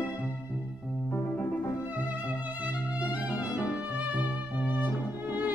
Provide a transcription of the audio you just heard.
(no speech)